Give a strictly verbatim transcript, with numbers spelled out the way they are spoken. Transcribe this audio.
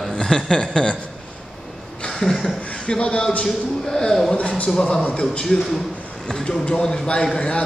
Quem vai ganhar o título é o Anderson Silva, vai manter o título, o Jon Jones vai ganhar.